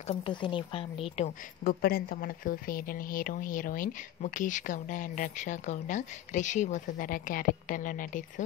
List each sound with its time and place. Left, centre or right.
0.0 s a woman's voice: left
1.1 s a woman's voice: left